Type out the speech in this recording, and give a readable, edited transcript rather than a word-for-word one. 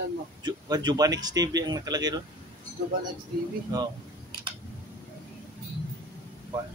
Mo? Jubanix TV ang nakalagay doon. Juban X TV. Oo.